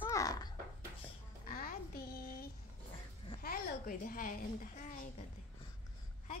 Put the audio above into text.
ଆଦି। ହ୍ୟାଲୋ କହିଦେ, ହାଏ, ଏନ୍ତା ହାଏ କରିଦେ। ହାଏ।